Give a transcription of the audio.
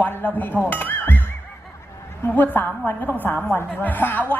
วันแล้วพี่ โธ่ มึงพูด3 วันก็ต้อง3 วันใช่ไหม หาวัน